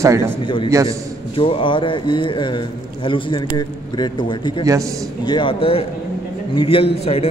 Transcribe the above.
Side है। Yes. जो आ रहा है ये हैलुसिस यानी कि ग्रेट टो है, ठीक है। यस। ये आता है मीडियल साइड है।